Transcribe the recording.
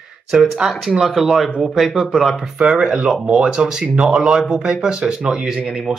So it's acting like a live wallpaper, but I prefer it a lot more. It's obviously not a live wallpaper, so it's not using any more